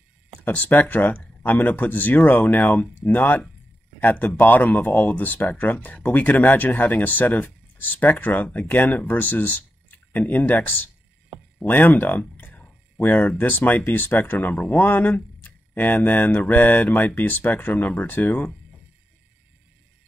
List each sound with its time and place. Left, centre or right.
0.5 s speech: left